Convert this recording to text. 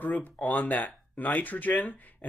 Group on that nitrogen. And